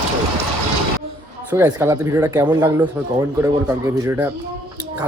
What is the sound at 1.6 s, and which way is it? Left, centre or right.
Speech, centre.